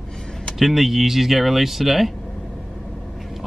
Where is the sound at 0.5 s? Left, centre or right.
Centre.